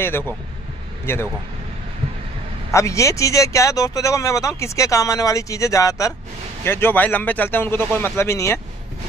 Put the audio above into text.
ये देखो, ये देखो। अब ये चीज़ें क्या है दोस्तों, देखो मैं बताऊं किसके काम आने वाली चीज़ें ज़्यादातर, कि जो भाई लंबे चलते हैं उनको तो कोई मतलब ही नहीं है।